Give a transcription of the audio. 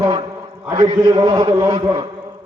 আগের যুগে বলা হতো লণ্ঠন।